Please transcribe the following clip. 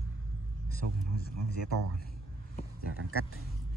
Sâu nó dễ to này. Giờ đang cắt.